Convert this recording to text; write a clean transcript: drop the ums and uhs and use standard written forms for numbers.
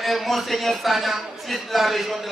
Et Monseigneur Sagna, fils de la région de.